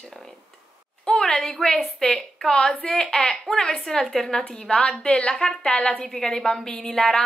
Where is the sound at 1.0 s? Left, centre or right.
Centre.